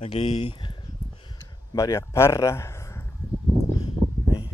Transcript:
Aquí varias parras.